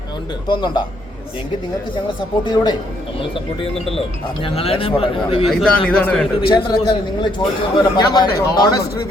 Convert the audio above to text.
തോന്നുന്നുണ്ടോ? എങ്കിൽ നിങ്ങൾക്ക് ഞങ്ങളെ സപ്പോർട്ട് ചെയ്യൂടെ? നമ്മൾ സപ്പോർട്ട് ചെയ്യുന്നുണ്ടല്ലോ. ഇതാണ് വേണ്ടത്. ചിലരൊക്കെ നിങ്ങൾ ചോദിച്ചതുപോലെ പല ഞാൻ പറയട്ടെ, കാര്യങ്ങളും ഓണസ്റ്റ്.